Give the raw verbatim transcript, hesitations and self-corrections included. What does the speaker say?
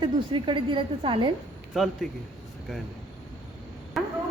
ते दुसरीकडे दिलं तर चालेल? चालते की, तसं काय नाही.